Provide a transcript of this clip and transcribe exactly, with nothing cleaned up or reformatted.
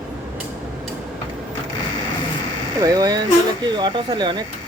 ভাই, ওই অঞ্চলে কি অটো চলে অনেক?